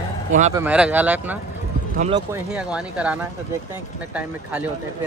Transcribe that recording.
वहाँ पे marriage hall है अपना, तो हम लोग को यहीं अगवानी कराना है। तो देखते हैं कितने टाइम में खाली होते हैं। फिर।